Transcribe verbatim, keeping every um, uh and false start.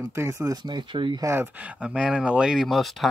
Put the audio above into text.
And things of this nature. You have a man and a lady most times.